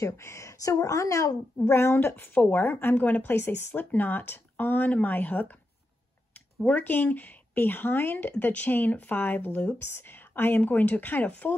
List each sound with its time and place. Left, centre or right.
0.0 s a woman's voice: left
1.7 s speech: left
6.6 s speech: left